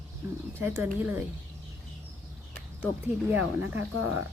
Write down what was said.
ใช้ตัวนี้เลย ตบทีเดียวนะคะ ก็